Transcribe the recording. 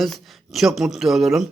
Çok mutlu olurum.